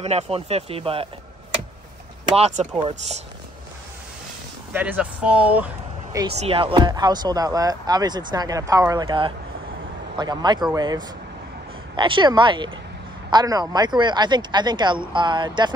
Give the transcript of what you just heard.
An F-150, but lots of ports. That is a full AC outlet, household outlet. Obviously, it's not going to power like a microwave. Actually, it might. I don't know. Microwave. I think definitely.